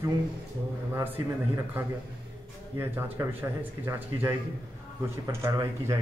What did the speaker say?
क्यों एनआरसी में नहीं रखा गया, यह जांच का विषय है, इसकी जांच की जाएगी, दोषी पर कार्रवाई की जाएगी।